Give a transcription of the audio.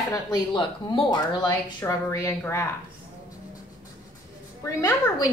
Definitely look more like shrubbery and grass. Remember when